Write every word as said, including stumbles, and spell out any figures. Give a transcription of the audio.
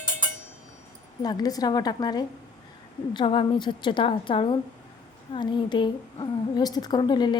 लागलीच रवा टाकणार आहे. रवा मी स्वच्छ ता चाळून आणि ते व्यवस्थित करून ठेवलेले.